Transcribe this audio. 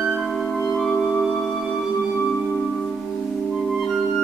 (no speech)